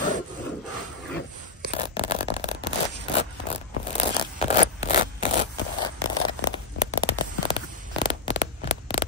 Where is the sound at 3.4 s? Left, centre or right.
Centre.